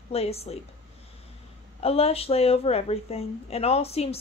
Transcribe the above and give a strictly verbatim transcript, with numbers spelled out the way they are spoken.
Lay asleep. A lush lay over everything, and all seemed.